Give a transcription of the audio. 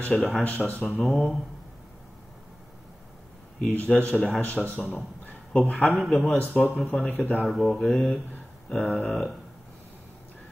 48 69، 18 48 69. خب، همین به ما اثبات می‌کنه که در واقع.